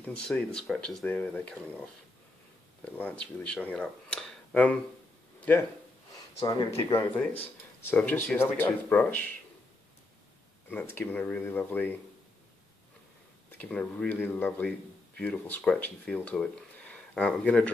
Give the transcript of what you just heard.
You can see the scratches there where they're coming off. That light's really showing it up. Yeah, so I'm going to keep going with these. So I've just used the toothbrush, and that's given a really lovely, beautiful scratchy feel to it. I'm going to